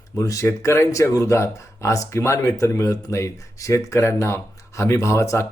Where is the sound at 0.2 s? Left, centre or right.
Left.